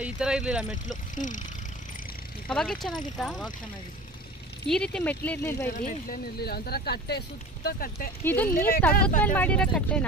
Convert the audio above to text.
ಈ ತರ ಇರ್ಲಿಲ್ಲ ಮೆಟ್ಲು. ಅವಾಗಲೇ ಚೆನ್ನಾಗಿತ್ತಾ? ಅವಾಗ ಚೆನ್ನಾಗಿತ್ತು. ಈ ರೀತಿ ಮೆಟ್ಲು ಇರ್ಲಿಲ್ವಾ ಇಲ್ಲಿ? ಮೆಟ್ಲೇನಿರ್ಲಿಲ್ಲ, ಒಂಥರ ಕಟ್ಟೆ, ಸುತ್ತ ಕಟ್ಟೆ. ಇದು ನೀರ್ ತೆಗೆದ್ಮೇಲೆ ಮಾಡಿರೋ ಕಟ್ಟೆನಾ?